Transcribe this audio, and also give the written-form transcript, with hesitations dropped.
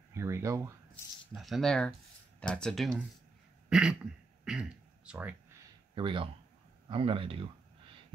Here we go. Nothing there. That's a doom. Sorry. Here we go. I'm going to do.